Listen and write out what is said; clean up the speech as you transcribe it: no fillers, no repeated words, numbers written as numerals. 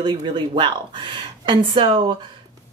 Really, really well. And so